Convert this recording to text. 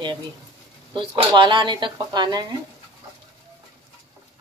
अभी तो इसको उबाला आने तक पकाना है।